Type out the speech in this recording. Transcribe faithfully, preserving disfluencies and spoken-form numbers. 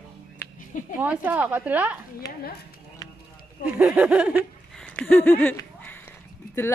Masa kok delok? Iya lho. Delok.